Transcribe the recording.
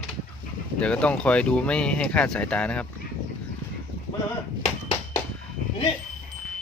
แต่ก็ต้องคอยดูไม่ให้คลาดสายตานะครับ มา นี่